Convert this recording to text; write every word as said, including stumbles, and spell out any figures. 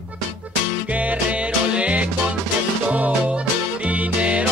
Guerrero le contestó, dinero.